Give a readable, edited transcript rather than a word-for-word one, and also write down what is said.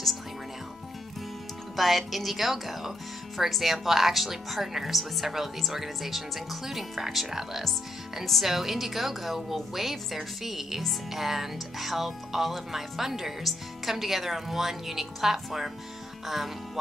Disclaimer now. But Indiegogo, for example, actually partners with several of these organizations, including Fractured Atlas. And so Indiegogo will waive their fees and help all of my funders come together on one unique platform.